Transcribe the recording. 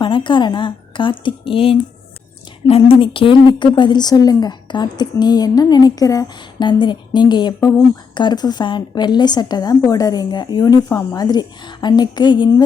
பணக்காரனா? கார்த்திக், ஏன்? நந்தினி, கேள்விக்கு பதில் சொல்லுங்க. கார்த்திக், நீ என்ன நினைக்கிற? நந்தினி, நீங்கள் எப்பவும் கருப்பு ஃபேண்ட் வெள்ளை சட்டை தான் போடுறீங்க, யூனிஃபார்ம் மாதிரி. அன்னைக்கு.